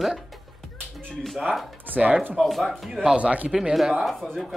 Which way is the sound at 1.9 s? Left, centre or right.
Centre.